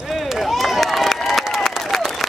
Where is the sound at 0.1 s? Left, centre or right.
Centre.